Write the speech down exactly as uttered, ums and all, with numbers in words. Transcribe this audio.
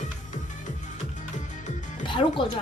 바로 꺼져.